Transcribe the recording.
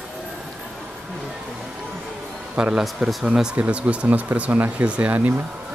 Para las personas que les gustan los personajes de anime.